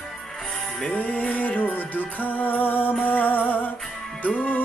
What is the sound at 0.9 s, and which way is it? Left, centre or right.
Music, left.